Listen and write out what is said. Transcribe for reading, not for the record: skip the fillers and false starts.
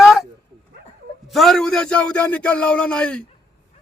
जर उद्याच्या उद्या निकाल लावला नाही.